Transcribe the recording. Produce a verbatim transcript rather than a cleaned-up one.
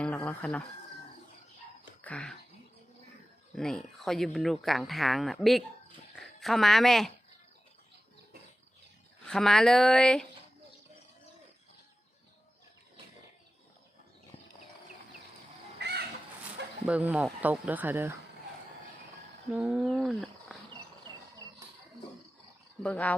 หรอกเนาะค่ะเนาะ ค่ะ นี่คอยอยู่บนรูกลางทางนะบิ๊ก เข้ามาแม่ เข้ามาเลย เบิงหมอกตกเด้อค่ะเด้อ นู่น เบิงเอา